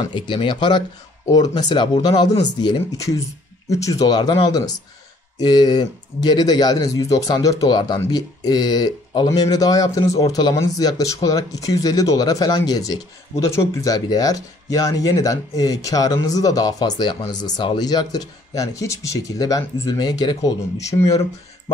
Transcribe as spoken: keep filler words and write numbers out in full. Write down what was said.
Ekleme yaparak or mesela buradan aldınız diyelim iki yüz üç yüz dolardan aldınız. Ee, geri de geldiniz yüz doksan dört dolardan bir e, alım emri daha yaptınız. Ortalamanız yaklaşık olarak iki yüz elli dolara falan gelecek. Bu da çok güzel bir değer. Yani yeniden e, karınızı da daha fazla yapmanızı sağlayacaktır. Yani hiçbir şekilde ben üzülmeye gerek olduğunu düşünmüyorum.